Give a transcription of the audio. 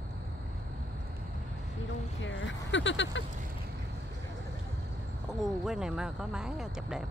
He don't care. Ồ, cái này mà có máy chụp đẹp.